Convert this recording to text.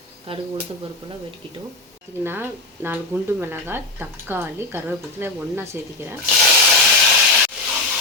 கடுகு உளுத்தம் பருப்பெல்லாம் வெடிக்கட்டும். பார்த்திங்கன்னா 4 குண்டு மிளகாய், தக்காளி, கருவேப்பிலை ஒன்றா சேர்த்திக்கிறேன்.